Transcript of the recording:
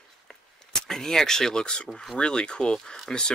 And he actually looks really cool. I'm assuming.